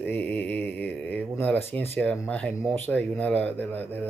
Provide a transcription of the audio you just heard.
Una de las ciencias más hermosas y una de